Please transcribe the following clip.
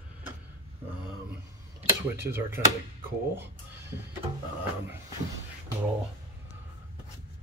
Switches are kind of cool. Little.